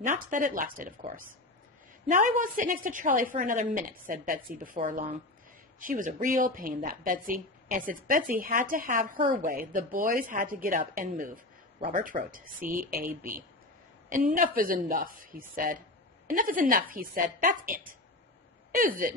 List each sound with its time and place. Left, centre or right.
0.0 s a woman's voice: right